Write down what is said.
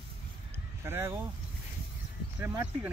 करेगो। अरे माटी घणी।